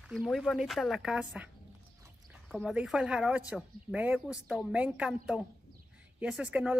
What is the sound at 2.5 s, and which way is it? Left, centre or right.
Speech, centre.